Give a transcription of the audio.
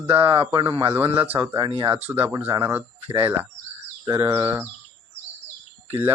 सुद्धा आपण मालवणलाच आहोत आणि आजसुद्धा आपण जाणार आहोत फिरायला. तर किल्ल्या.